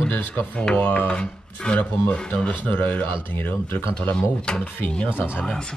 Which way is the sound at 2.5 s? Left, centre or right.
Left.